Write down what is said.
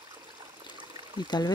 Y tal vez.